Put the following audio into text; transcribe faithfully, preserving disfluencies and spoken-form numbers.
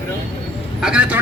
അങ്ങനെ.